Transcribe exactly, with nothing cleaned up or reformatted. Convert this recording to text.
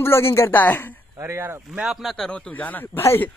Blogging करता है। अरे यार मैं अपना कर रहा हूँ, तू जाना। भाई।